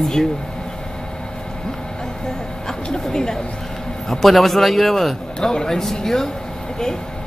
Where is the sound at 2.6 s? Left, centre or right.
Centre.